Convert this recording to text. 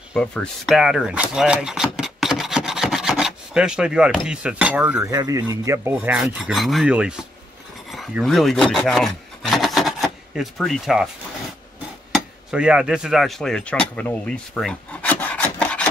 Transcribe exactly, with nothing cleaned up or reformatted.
But for spatter and slag, especially if you got a piece that's hard or heavy and you can get both hands, you can really, you can really go to town. And it's, it's pretty tough. So yeah, this is actually a chunk of an old leaf spring.